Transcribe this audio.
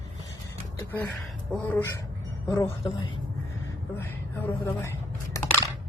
Тепер горох, давай. Давай, горох, давай.